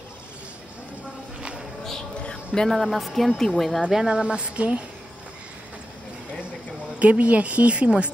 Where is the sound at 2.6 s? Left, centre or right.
Centre.